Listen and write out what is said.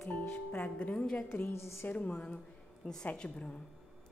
Para a grande atriz e ser humano Nicette Bruno.